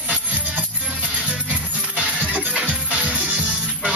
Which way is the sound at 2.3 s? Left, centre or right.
Right.